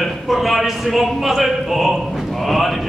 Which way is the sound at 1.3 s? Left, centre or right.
Centre.